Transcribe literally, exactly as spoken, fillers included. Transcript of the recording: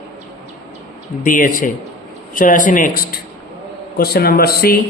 দিয়েছে। চলে আসি next question number C.